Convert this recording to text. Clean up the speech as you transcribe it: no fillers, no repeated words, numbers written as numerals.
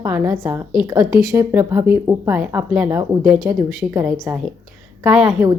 पानाचा एक अतिशय प्रभावी उपाय आपल्याला उद्याच्या दिवशी करायचा आहे. काय आहे?